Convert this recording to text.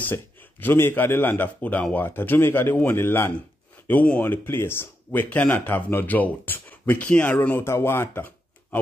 Say, Jamaica the land of wood and water. Jamaica the only land, the only place we cannot have no drought. We can't run out of water.